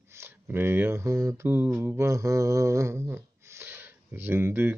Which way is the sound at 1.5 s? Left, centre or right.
Right.